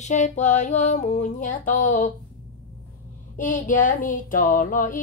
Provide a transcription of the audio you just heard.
Seb puas yuav mus nyiag tau ib diav me roj los ib.